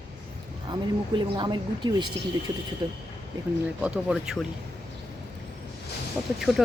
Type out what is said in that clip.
আমের মুকুল এবং আমের গুটিও এসছে কিন্তু ছোট ছোট। দেখুন কত বড় ছড়ি, কত ছোট।